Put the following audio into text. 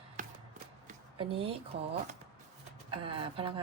วันนี้ขอ พลังงาน